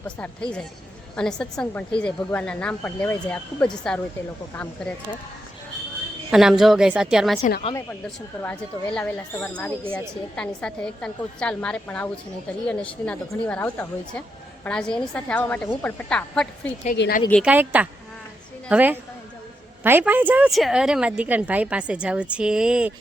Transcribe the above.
પસાર થઈ જાય અને સત્સંગ પણ થઈ જાય, ભગવાનના નામ પણ લેવાઈ જાય. આ ખૂબ જ સારું રીતે લોકો કામ કરે છે. અને આમ જો ગઈસ, અત્યારમાં છે ને અમે પણ દર્શન કરવા આજે તો વહેલા વહેલા સવારમાં આવી ગયા છીએ એકતાની સાથે. એકતાને કહું ચાલ મારે પણ આવવું છે, નહીં તો રી અને શ્રીના તો ઘણીવાર આવતા હોય છે, પણ આજે એની સાથે આવવા માટે હું પણ ફટાફટ ફ્રી થઈ ગઈ ને આવી ગઈ. કા એકતા? હવે ભાઈ પાસે જવું છે? અરે મારા દીકરાને ભાઈ પાસે જવું છે.